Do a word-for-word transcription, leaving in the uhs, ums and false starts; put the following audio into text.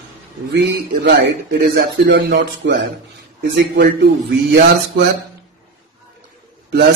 We write it is epsilon naught square is equal to V R square plus.